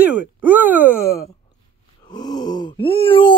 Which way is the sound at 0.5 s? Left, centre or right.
Centre.